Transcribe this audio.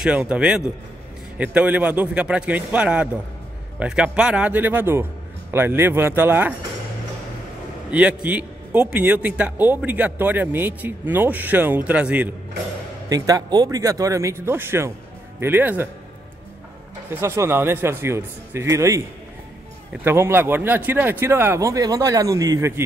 Chão, tá vendo? Então o elevador fica praticamente parado, ó. Vai ficar parado o elevador. Olha lá, ele levanta lá. E aqui o pneu tem que estar obrigatoriamente no chão, o traseiro. Tem que estar obrigatoriamente no chão. Beleza? Sensacional, né, senhoras e senhores? Vocês viram aí? Então vamos lá agora. Tira, vamos ver, vamos dar uma olhada no nível aqui.